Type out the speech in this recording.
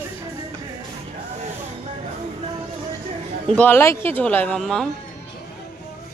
গলায় কি ঝোলায় মাম্মা?